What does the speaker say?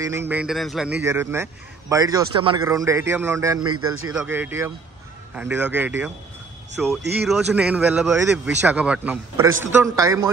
Cleaning మెయింటెనెన్స్లు అన్నీ జరుగుతున్నాయి. బయట చూస్తే మనకి 2 ఏటీఎంలు ఉంటాయని మీకు తెలుసు. ఇదొక ఏటీఎం అండ్ ఇదొక ఏటీఎం. సో ఈ రోజు నేను వెళ్ళబోయేది విశాఖపట్నం. ప్రస్తుతం టైం